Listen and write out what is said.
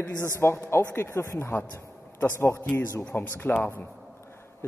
Dieses Wort aufgegriffen hat, das Wort Jesu vom Sklaven.